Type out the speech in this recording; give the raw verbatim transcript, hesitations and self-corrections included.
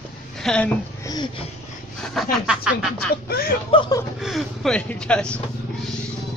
And, oh my gosh.